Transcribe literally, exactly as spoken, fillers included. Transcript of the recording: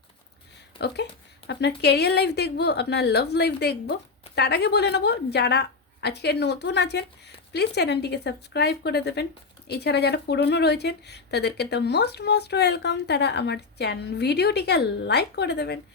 ওকে, আপনার career life দেখব, আপনার লাভ লাইফ দেখব। তার আগে বলে নেবো, যারা আজকে নতুন আছেন প্লিজ চ্যানেলটিকে সাবস্ক্রাইব করে দেবেন। এছাড়া যারা পুরনো রয়েছেন তাদেরকে তো most most welcome. তারা আমার চ্যানেল ভিডিওটিকে লাইক করে দেবেন।